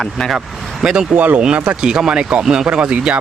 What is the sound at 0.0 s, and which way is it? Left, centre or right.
Speech, centre.